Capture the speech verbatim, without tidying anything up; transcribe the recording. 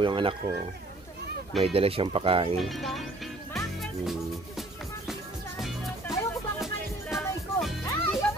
Yung anak ko, may dala siyang pakain. Hmm. Ayoko ba kakainin yung kamay ko?